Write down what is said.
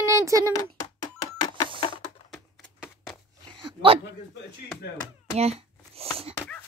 Into the What? Bit of cheese now. Yeah.